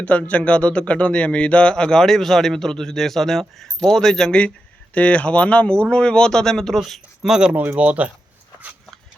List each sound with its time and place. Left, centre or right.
0.0 s speech: left; by 4.4 s centre
4.9 s speech: left; by 7.3 s centre
7.3 s speech: centre
7.8 s speech: right